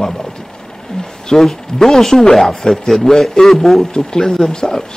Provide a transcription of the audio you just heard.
About it. So those who were affected were able to cleanse themselves.